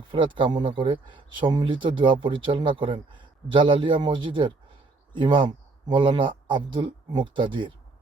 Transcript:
মাগফিরাত কামনা করে সম্মিলিত দোয়া পরিচালনা করেন জালালিয়া মসজিদের ইমাম মৌলানা আব্দুল মুক্তাদির।